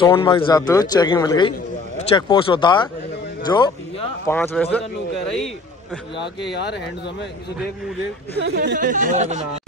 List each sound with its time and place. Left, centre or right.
0.0 s a man's voice: centre
6.4 s speech: left
8.4 s speech: right